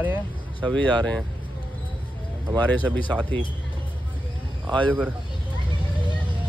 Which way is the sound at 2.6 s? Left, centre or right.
Centre.